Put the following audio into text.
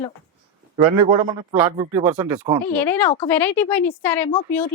ఇవన్నీ కూడా మనకి ఫ్లాట్ 50% డిస్కౌంట్. ఏదైనా ఒక వెరైటీ పైన ఇస్తారేమో ప్యూర్.